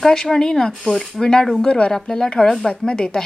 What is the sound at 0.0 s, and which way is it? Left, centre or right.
A woman's voice, centre.